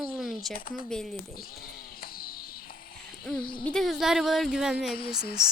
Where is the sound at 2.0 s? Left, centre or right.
Left.